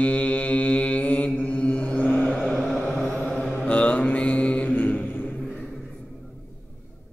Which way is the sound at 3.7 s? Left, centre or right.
Left.